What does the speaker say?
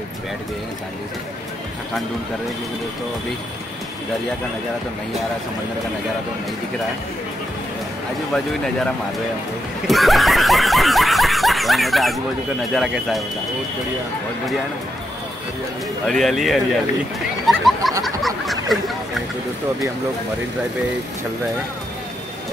बैठ गए हैं शांति से, थकान दूर कर रहे हैं क्योंकि दोस्तों अभी दरिया का नज़ारा तो नहीं आ रहा, समंदर का नज़ारा तो नहीं दिख रहा है, आजू बाजू ही नज़ारा मार रहे हैं हम लोग। तो आजू बाजू का नज़ारा कैसा है बता? बहुत बढ़िया, बहुत बढ़िया है ना, हरियाली हरियाली। तो दोस्तों अभी हम लोग मरीन ड्राइव पे चल रहे हैं।